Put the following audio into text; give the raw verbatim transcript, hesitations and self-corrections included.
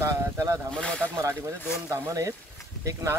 त्याला धामण म्हणतात मराठीमध्ये. दोन धामण आहेत, एक नाग.